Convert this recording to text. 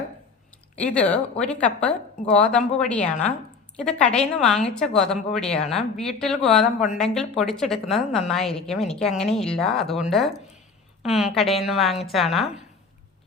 ഇത് 1 കപ്പ് ഗോതമ്പ് പൊടിയാണ്. ഇത് കടയിൽ നിന്ന് വാങ്ങിച്ച ഗോതമ്പ് പൊടിയാണ്. വീട്ടിൽ ഗോതമ്പുണ്ടെങ്കിൽ പൊടിച്ചെടുക്കുന്നത് നന്നായിരിക്കും. എനിക്ക് അങ്ങനെയില്ല, അതുകൊണ്ട് കടയിൽ നിന്ന് വാങ്ങിച്ചാണ്.